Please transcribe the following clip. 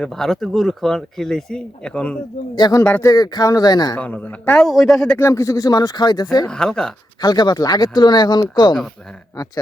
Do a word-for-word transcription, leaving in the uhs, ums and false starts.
ভারতে গরু খাওয়া খেলেছি, এখন এখন ভারতে খাওয়ানো যায় না। খাওয়ানো যায় না। তাও ওই পাশে দেখলাম কিছু কিছু মানুষ খাওয়াইতেছে, হালকা হালকা পাতলা, আগের তুলনায় এখন কম। হালকা পাতলা, হ্যাঁ। আচ্ছা।